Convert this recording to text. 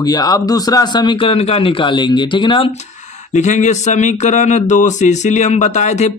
गया। अब दूसरा समीकरण का निकालेंगे, ठीक है ना, लिखेंगे समीकरण 2 से, इसीलिए हम बताए थे।